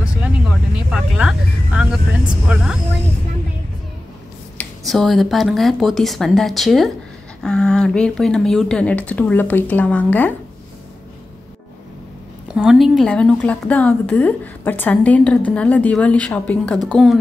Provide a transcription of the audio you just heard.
நீங்கள் உடனே பார்க்கலாம். வாங்க ஃப்ரெண்ட்ஸ் போகலாம். ஸோ இது பாருங்கள், போத்தீஸ் வந்தாச்சு. அப்படியே போய் நம்ம யூட்டர்ன் எடுத்துகிட்டு உள்ளே போய்க்கலாம் வாங்க. மார்னிங் 11 o'clock தான் ஆகுது. பட் சண்டேன்றதுனால தீபாவளி ஷாப்பிங் அதுக்கும்.